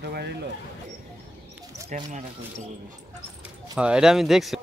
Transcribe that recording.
হ্যাঁ, এটা আমি দেখছি।